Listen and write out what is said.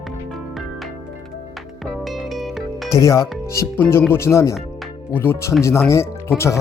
대략 10분 정도 지나면 우도 천진항에 도착하게.